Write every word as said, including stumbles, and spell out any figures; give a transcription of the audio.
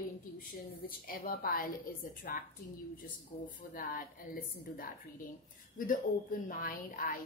Intuition, whichever pile is attracting you, just go for that and listen to that reading with the open mind. I